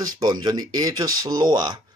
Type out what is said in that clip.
Sponge and the ages slower.